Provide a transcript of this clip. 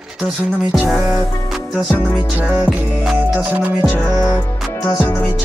Estoy haciendo mi check, estoy haciendo mi check, estoy haciendo mi check, estoy haciendo mi.